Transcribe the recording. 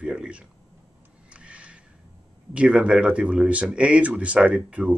lesion. Given the relatively recent age, we decided to